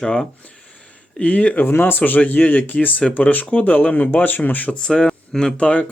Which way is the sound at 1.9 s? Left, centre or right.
Left.